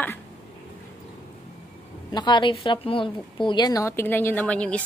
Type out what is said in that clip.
Naka-riprap mo po yan, no? Tignan nyo naman yung